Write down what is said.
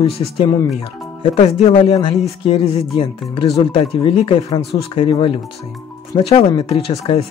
Систему мер. Это сделали английские резиденты в результате Великой Французской революции. Сначала метрическая